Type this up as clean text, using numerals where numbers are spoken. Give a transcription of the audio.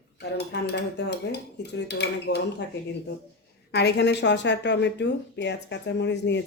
কারণ ঠান্ডা হতে হবে, খিচুড়ি তো অনেক গরম থাকে কিন্তু। আর এখানে শসা, টমেটো, পেঁয়াজ, কাঁচামরিচ নিয়েছি।